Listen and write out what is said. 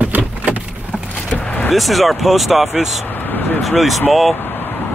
This is our post office. It's really small.